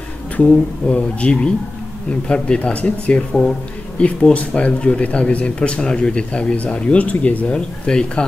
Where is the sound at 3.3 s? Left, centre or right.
Centre.